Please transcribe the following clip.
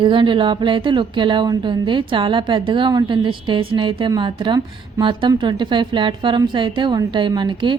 ఇదిగోండి లోపల అయితే లుక్ ఎలా ఉంటుంది. చాలా పెద్దగా ఉంటుంది స్టేషన్ అయితే మాత్రం. మొత్తం 25 ప్లాట్ఫారమ్స్ అయితే ఉంటాయి మనకి.